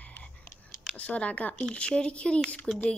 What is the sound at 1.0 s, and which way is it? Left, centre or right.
Speech, left.